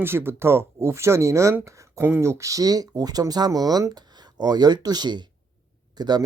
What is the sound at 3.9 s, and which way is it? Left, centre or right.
Speech, right.